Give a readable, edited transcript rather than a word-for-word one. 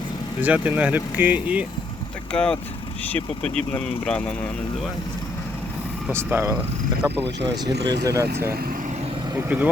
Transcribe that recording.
Взяти на грибки і така от щипоподібна мембрана вона називається. Поставили. Така вийшла гідроізоляція у підвалі.